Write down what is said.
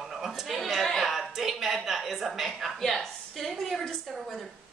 Dame Edna. Dame Edna is a man. Yes. Did anybody ever discover whether